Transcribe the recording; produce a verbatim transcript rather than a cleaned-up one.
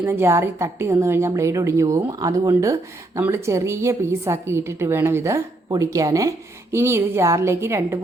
ജാറിൽ തട്ടി നിന്ന് കഴിഞ്ഞാൽ ബ്ലേഡ് ഒടിഞ്ഞു പോകും. അതുകൊണ്ട് നമ്മൾ ചെറിയ പീസാക്കി ഇട്ടിട്ട് വേണം ഇത് പൊടിക്കാൻ. ഇനി ഇത് ജാറിലേക്ക് രണ്ട്.